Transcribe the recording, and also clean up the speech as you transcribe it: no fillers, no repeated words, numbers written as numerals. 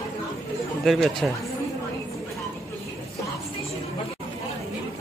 इधर भी अच्छा है।